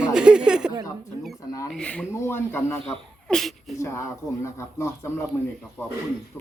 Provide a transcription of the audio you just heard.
นะครับสนุกสนานม่วนๆกันนะครับ วิชาอาคมนะครับเนาะสำหรับมื้อนี้ก็ขอบคุณ